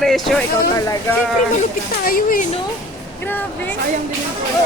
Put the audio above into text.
Presyo, ikaw talaga. Siyempre, malupit tayo eh, no? Grabe. Sayang din yung